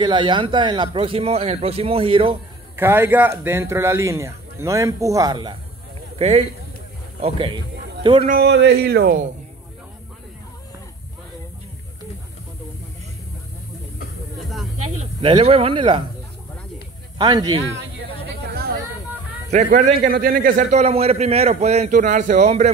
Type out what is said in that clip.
Que la llanta en el próximo giro caiga dentro de la línea, no empujarla. ¿Ok? Ok. Turno de Gilo. Dale, pues, mándela. Angie. Recuerden que no tienen que ser todas las mujeres primero, pueden turnarse hombres,